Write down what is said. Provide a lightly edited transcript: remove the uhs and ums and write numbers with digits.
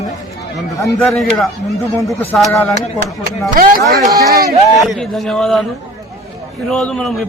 అందరినీ కూడా ముందు ముందుకు సాగాలని కోరుకుంటున్నాము. ధన్యవాదాలు. ఈరోజు మనం.